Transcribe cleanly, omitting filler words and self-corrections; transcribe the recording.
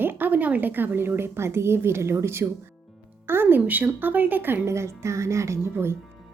അവൻ അവളുടെ കവിളിലൂടെ പതിയെ വിരലോടിച്ചു. ആ നിമിഷം അവളുടെ കണ്ണുകൾ താനെ അടഞ്ഞുപോയി.